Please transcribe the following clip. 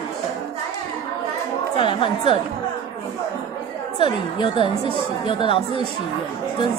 一下。再来换这里，这里有的人是洗，有的老师是洗圆，就是。